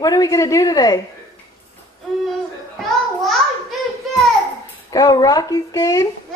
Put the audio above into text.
What are we going to do today? Go Rockies game. Go Rockies game?